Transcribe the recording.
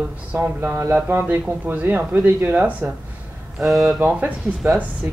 Ressemble à un lapin décomposé, un peu dégueulasse. En fait, ce qui se passe, c'est